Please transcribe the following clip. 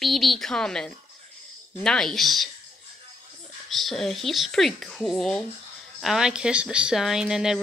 Speedy Comet. Nice. So he's pretty cool. I like his design and everything.